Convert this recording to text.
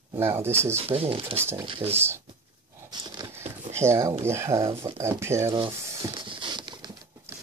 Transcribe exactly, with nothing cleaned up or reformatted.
Now this is very interesting because here we have a pair of